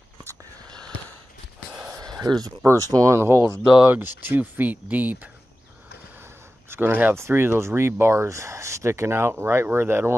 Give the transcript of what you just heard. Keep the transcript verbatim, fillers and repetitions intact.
Here's the first one. The hole's dug. It's two feet deep. It's gonna have three of those rebars sticking out right where that orange.